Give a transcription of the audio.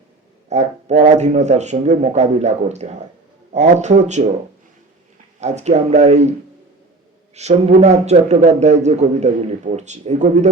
এক পরাধীনতার সঙ্গে মোকাবিলা করতে হয়। অথচ আজকে আমরা এই শম্ভুনাথ চট্টোপাধ্যায়ের যে কবিতাগুলি পড়ছি, এই কবিতা।